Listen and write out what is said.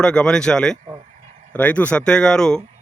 కూడా గమనించాలి. రైతు సత్య గారు.